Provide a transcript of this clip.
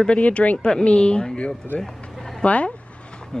Everybody a drink but me. Martingale today? What? No.